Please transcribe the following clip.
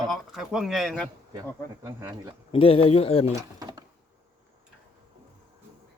เอาไขควงไงครับ เดี๋ยวกำลังหานี่แหละ นี่เด้ ได้อยู่ เออ นี่ล่ะ